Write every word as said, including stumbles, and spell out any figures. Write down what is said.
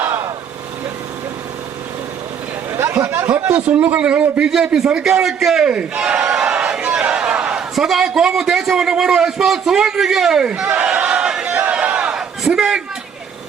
ಹ- ಹತ್ತು ಸುಳ್ಳುಗಳನ್ನು ಹೇಳುವ ಬಿಜೆಪಿ ಸರ್ಕಾರಕ್ಕೆ, ಸದಾ ಕೋಮು ದ್ವೇಷವನ್ನು ಮಾಡುವ ಯಶವಂತ ಸುವರ್ಣರಿಗೆ, ಸಿಮೆಂಟ್.